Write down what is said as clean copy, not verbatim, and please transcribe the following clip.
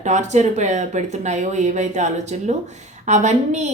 Torture పెడుతున్నాయో ఏవైతే ఆలోచనలు అవన్నీ.